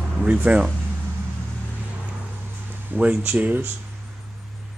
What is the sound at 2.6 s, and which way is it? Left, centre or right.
Speech, right.